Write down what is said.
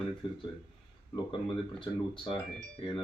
फिरतोय. लोकांमध्ये प्रचंड उत्साह आहे. येणार.